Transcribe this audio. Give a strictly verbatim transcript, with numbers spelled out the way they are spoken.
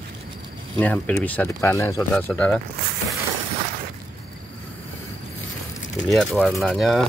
Ini hampir bisa dipanen saudara-saudara. Lihat warnanya.